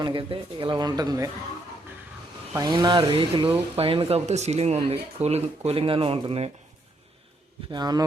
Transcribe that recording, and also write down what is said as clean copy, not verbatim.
మనకైతే ఇలా ఉంటుంది. పైన రేకులు, పైన కాకపోతే సీలింగ్ ఉంది, కూలింగ్గానే ఉంటుంది. ఫ్యాను.